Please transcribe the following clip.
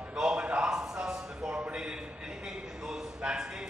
The government asks us before putting in anything in those landscapes.